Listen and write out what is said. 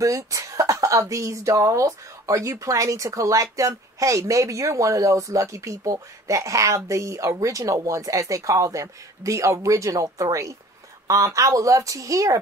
Of these dolls? Are you planning to collect them? Hey, maybe you're one of those lucky people that have the original ones, as they call them, the original three. I would love to hear.